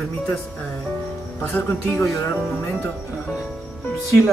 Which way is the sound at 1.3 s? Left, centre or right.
Left.